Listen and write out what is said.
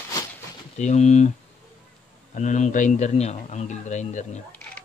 Ito yung ano ng grinder niya, oh, angle grinder niya.